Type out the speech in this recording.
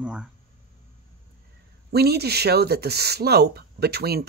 More. We need to show that the slope between